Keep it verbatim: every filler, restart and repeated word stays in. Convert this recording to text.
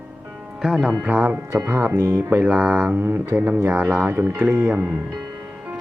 ถ้านำพระสภาพนี้ไปล้างใช้น้ำยาล้างจนเกลี้ยง